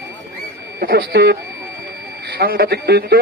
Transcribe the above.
উপস্থিত সাংবাদিকবৃন্দ।